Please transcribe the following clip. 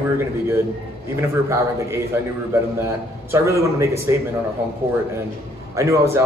We were going to be good. Even if we were power ranked like 8th, I knew we were better than that. So I really wanted to make a statement on our home court, and I knew I was out.